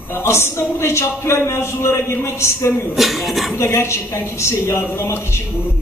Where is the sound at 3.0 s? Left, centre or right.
Centre.